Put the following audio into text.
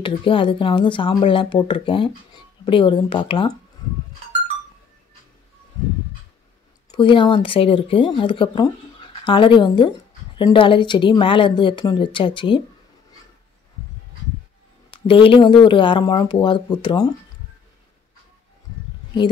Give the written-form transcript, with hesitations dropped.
இருக்குது. அதுக்கு நான் வந்து சாம்பல்லாம் போட்டிருக்கேன். எப்படி வருதுன்னு பார்க்கலாம். புதினாவும் அந்த சைடு இருக்குது. அதுக்கப்புறம் அலரி வந்து 2 அலரி செடி மேலே இருந்து எடுத்துன்னு வந்து வச்சாச்சு. டெய்லியும் வந்து ஒரு அரை முழம் பூவாவது பூத்துரும். இது.